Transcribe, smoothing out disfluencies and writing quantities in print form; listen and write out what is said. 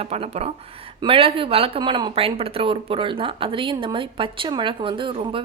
பண்ண போகிறோம். மிளகு வழக்கமாக நம்ம பயன்படுத்துகிற ஒரு பொருள் தான். அதுலேயும் இந்த மாதிரி பச்சை மிளகு வந்து ரொம்ப.